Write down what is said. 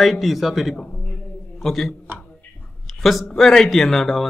வெரைட்டிஸாக பிரிப்போம். Okay, first variety என்னடா?